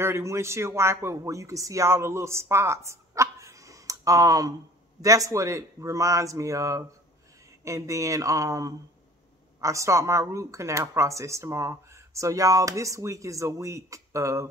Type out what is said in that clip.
Dirty windshield wiper where you can see all the little spots. That's what it reminds me of. And then I start my root canal process tomorrow. So y'all, this week is a week of